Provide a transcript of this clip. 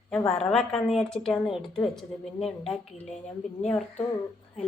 ഞാൻ വറവാക്കാമെന്ന് വിചാരിച്ചിട്ടാണ് എടുത്തു വെച്ചത്, പിന്നെ ഉണ്ടാക്കിയില്ലേ. ഞാൻ പിന്നെ ഓർത്തു.